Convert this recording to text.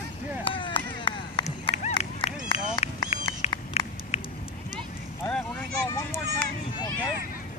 Here. There you go. All right, we're going to go one more time each, okay?